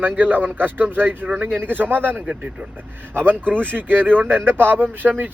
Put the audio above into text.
അവൻ കഷ്ടം സഹിച്ചിട്ടുണ്ടെങ്കിൽ എനിക്ക് സമാധാനം കിട്ടിയിട്ടുണ്ട്. അവൻ ക്രൂശിൽ കയറിയോണ്ട് എന്റെ പാപം ക്ഷമിച്ചു.